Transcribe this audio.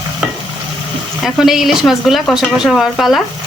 এখন এই ইলিশ মাছগুলা কষা কষা হওয়ার পালা।